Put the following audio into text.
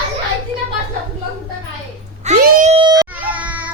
माहिती नाही बसला तुला कुठं काय.